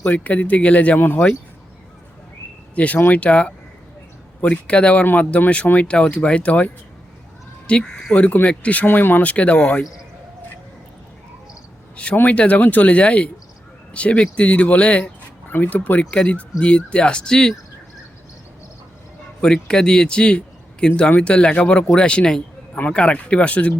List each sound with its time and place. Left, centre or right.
0.0 s speech: left
2.7 s speech: left
7.7 s speech: left
9.3 s speech: left
12.1 s speech: left
15.4 s speech: left; by 17.5 s centre
19.4 s speech: centre